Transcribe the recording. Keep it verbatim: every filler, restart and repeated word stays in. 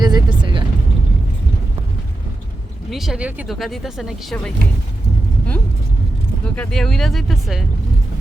যাইতেছে গা। মিশারিও কি ধোকা দিতেছে নাকি সবাইকে? হুম, ধোকা দিয়ে উইরা যাইতেছে।